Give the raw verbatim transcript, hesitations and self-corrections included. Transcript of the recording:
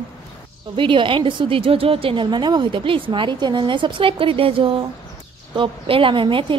Video and સુધી જોજો. ચેનલમાં નવા હોય તો પ્લીઝ મારી ચેનલને સબસ્ક્રાઈબ કરી દેજો. તો પહેલાં મેં મેથી.